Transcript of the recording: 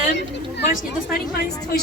Właśnie, dostali Państwo.